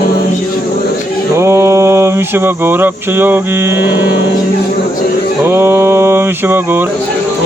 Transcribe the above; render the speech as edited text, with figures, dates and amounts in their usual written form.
Om Shiv Goraksh Yogi. Om Shiv Gor.